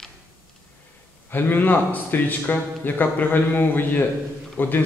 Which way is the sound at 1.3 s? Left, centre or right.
Left.